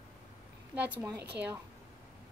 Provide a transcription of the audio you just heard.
That's one hit KO.